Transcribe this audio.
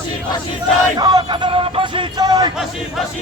ফাঁসি চাই। কাদেরের ফাঁসি চাই। ফাঁসি।